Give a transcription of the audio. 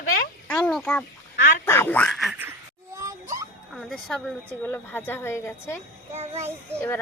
আমি খাবো। আর কি? আমাদের সব লুচিগুলো ভাজা হয়ে গেছে। এবার।